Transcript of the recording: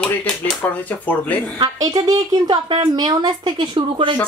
এটা ব্লেড করা হয়েছে 4 ব্লেড। আর এটা দিয়ে কিন্তু আপনারা মেয়োনেজ থেকে শুরু করে।